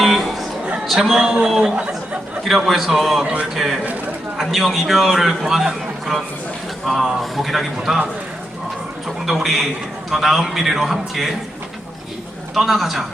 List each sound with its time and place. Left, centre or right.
0.0 s a sound: centre
0.9 s a man's voice: centre
9.2 s a man's voice: centre
12.5 s a man's voice: centre